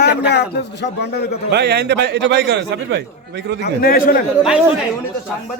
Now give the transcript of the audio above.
না, আপনি সব ভণ্ডামি কথা। ভাই আইন ভাই, এটা ভাই করেন সাবির ভাই, ভাই করে দিকে। আপনি শোনেন। ভাই শোনেন। উনি তো সাংবাদিক।